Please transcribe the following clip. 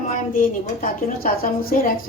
ময়াম দিয়ে নিব, তার জন্য চা চামচের এক